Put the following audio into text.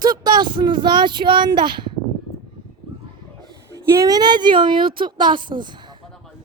YouTube'dasınız ha şu anda. Yemin ediyorum YouTube'dasınız.